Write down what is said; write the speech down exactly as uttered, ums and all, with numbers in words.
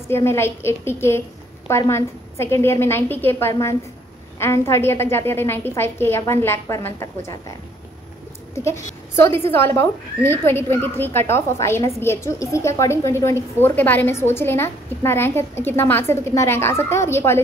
Year में like eighty K per month, second year में ninety K per month and third year तक जाते जाते नाइन्टी five के या one lakh per month तक हो जाता है, ठीक है। So this is all about NEET twenty twenty three cut off of I M S B H U. इसी के according twenty twenty four के बारे में सोच लेना, कितना रैंक है, कितना मार्क्स है तो कितना रैंक आ सकता है और ये कॉलेज।